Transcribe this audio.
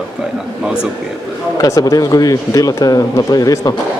Pa ja, malo zaupije. Kaj se potem zgodi? Delate naprej resno?